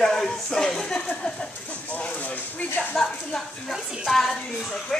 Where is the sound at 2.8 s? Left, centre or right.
Centre.